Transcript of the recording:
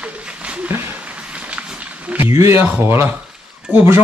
鱼也好了，顾不上。